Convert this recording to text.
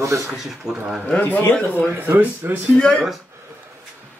Wird jetzt richtig brutal. Die vier? Los, los, hier. Los.